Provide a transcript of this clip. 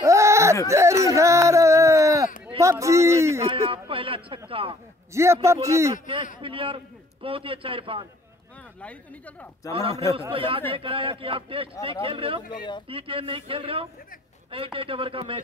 तेरी खैर पबजी, पहला छक्का। जी PUBG test player बहुत ही अच्छा इरफान। लाइव तो नहीं चल रहा। और हमने उसको याद ये कराया कि आप टेस्ट नहीं खेल रहे हो, T10 नहीं खेल रहे हो, 8-8 ओवर का मैच।